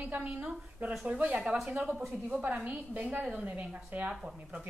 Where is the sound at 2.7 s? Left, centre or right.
Right.